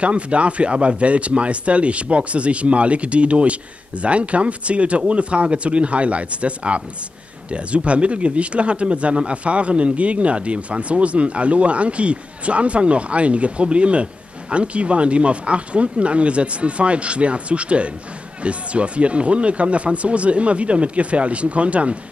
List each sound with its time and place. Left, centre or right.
0.0 s speech: right